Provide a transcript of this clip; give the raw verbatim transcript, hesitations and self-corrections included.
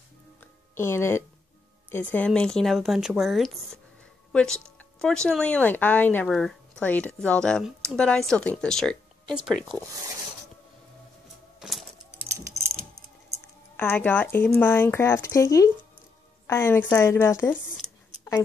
And it is him making up a bunch of words, which fortunately, like, I never played Zelda, but I still think this shirt is pretty cool. I got a Minecraft piggy. I am excited about this. I'm